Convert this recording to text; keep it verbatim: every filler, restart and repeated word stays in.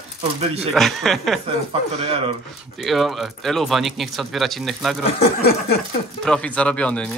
Pozbyli się jakiś ten factory error. Eluwa, nikt nie chce odbierać innych nagród. Profit zarobiony, nie?